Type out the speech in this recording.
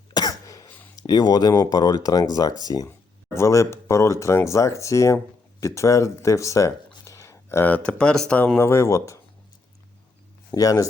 І вводимо пароль транзакції. Ввели пароль транзакції, підтвердити все. Тепер ставимо на вывод. Я не